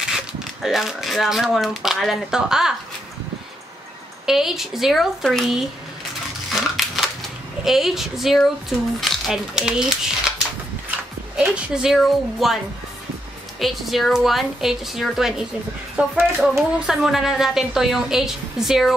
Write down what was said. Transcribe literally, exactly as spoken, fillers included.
Alam, alam mo kung anong pangalan nito. Ah! H zero three, H zero two, and H, H zero one. H zero one, H zero two, and H zero three. So first, oh, bubuksan muna na natin to yung H zero